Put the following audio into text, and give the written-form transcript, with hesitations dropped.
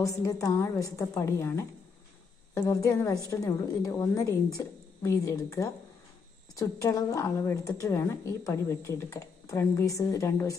ബ്ലൗസിന്റെ താഴ്വശത്തെ പടിയാണ്. അത് വെറുതെ ഒന്ന് വരച്ചിട്ടെന്നേ ഉള്ളൂ. ഇതിന്റെ 1.5 ഇഞ്ച് വീതി എടുക്കുക. ചുറ്റളവ് അളവെടുത്തിട്ട് വേണം ഈ പടി വെട്ടിയെടുക്കാൻ. ഫ്രണ്ട് പീസ് രണ്ട് വശം.